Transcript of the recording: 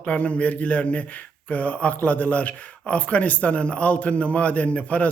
Halklarının vergilerini akladılar. Afganistan'ın altınını, madenini, parasını.